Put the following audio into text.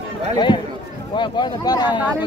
குழந்தை பேர.